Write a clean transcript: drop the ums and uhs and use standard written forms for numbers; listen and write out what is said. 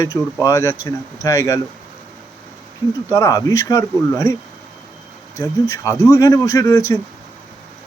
চোর পাওয়া যাচ্ছে না, কোথায় গেল? কিন্তু তারা আবিষ্কার করলো, আরে একজন সাধু এখানে বসে রয়েছেন।